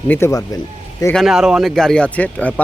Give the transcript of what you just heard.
নিতে পারবেন। তো এখানে আরও অনেক গাড়ি আছে।